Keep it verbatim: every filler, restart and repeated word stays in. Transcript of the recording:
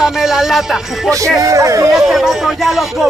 Dame la lata, porque aquí este vato ya lo